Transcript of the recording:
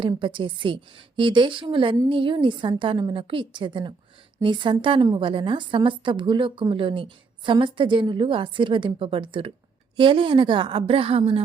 విస్తరింపచేసి ఈ దేశములన్నీయు నీ సంతానమునకు ఇచ్చెదను. నీ సంతానము వలన సమస్త భూలోకములోని సమస్త జనులు ఆశీర్వదింపబడుదురు. ఏలయనగా అబ్రహాము నా